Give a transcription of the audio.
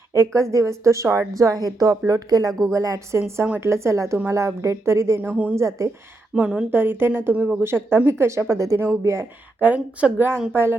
एकच दिवस तो शॉर्ट जो आहे तो अपलोड केला गुगल ॲडसेन्सचा. म्हटलं चला तुम्हाला अपडेट तरी देणं होऊन जाते म्हणून. तर इथे ना तुम्ही बघू शकता मी कशा पद्धतीने उभी आहे, कारण सगळं अंग पाहायला.